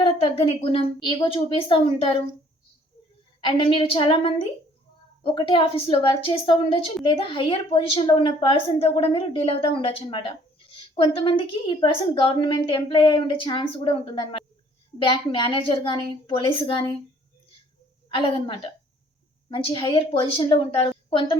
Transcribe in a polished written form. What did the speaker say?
తగ్గని గుణం, ఈగో చూపిస్తూ ఉంటారు. అండ్ మీరు చాలామంది ఒకటే ఆఫీస్లో వర్క్ చేస్తూ ఉండొచ్చు, లేదా హయ్యర్ పొజిషన్లో ఉన్న పర్సన్తో కూడా మీరు డీల్ అవుతూ ఉండొచ్చు అనమాట. కొంతమందికి ఈ person government employee అయి ఉండే ఛాన్స్ కూడా ఉంటుందన్నమాట. బ్యాంక్ మేనేజర్ కానీ, పోలీసు కానీ అలాగనమాట. మంచి హయ్యర్ పొజిషన్లో ఉంటారు. కొంత.